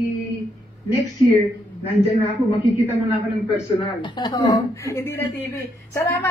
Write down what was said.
Next year, nandyan na ako, makikita mo na ako ng personal. Oo, hindi na TV. Salamat.